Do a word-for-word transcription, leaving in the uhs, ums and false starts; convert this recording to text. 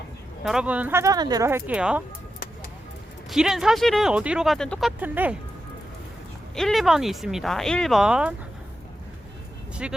여러분 하자는 대로 할게요. 길은 사실은 어디로 가든 똑같은데 일, 이 번이 있습니다. 일 번. 지금.